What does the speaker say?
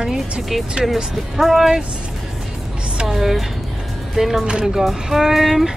I need to get to Mr. Price, so then I'm gonna go home.